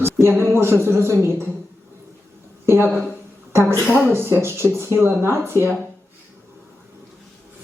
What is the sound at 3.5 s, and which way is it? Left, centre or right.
A woman's voice, right.